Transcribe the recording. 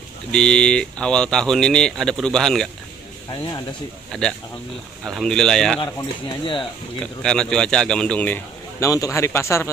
Di awal tahun ini ada perubahan nggak? Kayaknya ada sih. Ada. Alhamdulillah. Alhamdulillah ya. Cuma karena kondisinya aja begini terus. Karena cuaca agak mendung nih. Nah, untuk hari pasar.